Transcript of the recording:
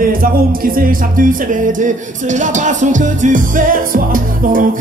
Les arômes qui s'échappent du CBD, c'est la passion que tu perçois dans.